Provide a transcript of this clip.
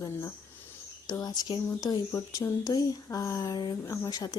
না। তো আজকের মতো এই পর্যন্তই। আর আমার সাথে।